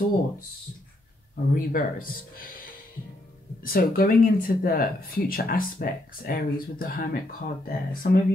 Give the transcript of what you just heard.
Swords reversed. So going into the future aspects, Aries, with the Hermit card there, some of you